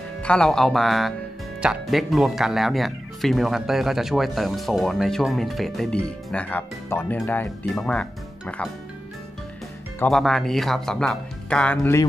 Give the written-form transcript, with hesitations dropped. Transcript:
ถ้าเราเอามาจัด deck รวมกันแล้วเนี่ย Female Hunter ก็จะช่วยเติม soul ในช่วง main phase ได้ดีนะครับ ต่อเนื่องได้ดีมากๆนะครับ ก็ประมาณนี้ครับสำหรับการรี